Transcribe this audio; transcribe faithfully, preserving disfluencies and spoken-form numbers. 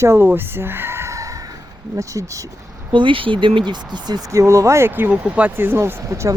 Почалося. Значить, колишній Демидівський сільський голова, який в окупації знов почав.